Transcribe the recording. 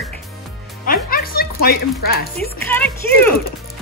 I'm actually quite impressed. He's kind of cute.